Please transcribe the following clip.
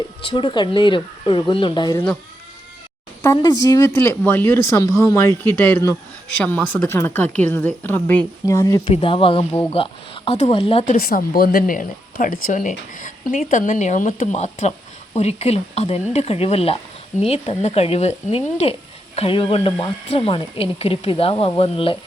ചുടു കണ്ണീരും ഒഴുകുന്നുണ്ടായിരുന്നു. തന്റെ ജീവിതത്തിലെ വലിയൊരു സംഭവമാക്കിയിട്ടായിരുന്നു ഷമ്മാസ് അത് കണക്കാക്കിയിരുന്നത്. റബ്ബേ, ഞാനൊരു പിതാവാകാൻ പോവുക, അത് വല്ലാത്തൊരു സംഭവം തന്നെയാണ്. പഠിച്ചോനെ, നീ തന്ന നിഅമത്ത് മാത്രം, ഒരിക്കലും അതെന്റെ കഴിവല്ല, നീ തന്ന കഴിവ്, നിന്റെ കഴിവ് കൊണ്ട് മാത്രമാണ് എനിക്കൊരു പിതാവാവുക എന്നുള്ളത്.